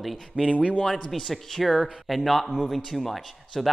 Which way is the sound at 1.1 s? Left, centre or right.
Centre.